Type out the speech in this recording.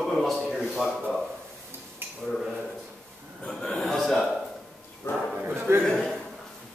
Nobody wants to hear me talk about whatever that is. How's that? That's good.